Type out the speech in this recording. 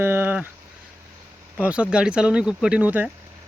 पावसात गाडी चालवणे खूप कठीण होत आहे.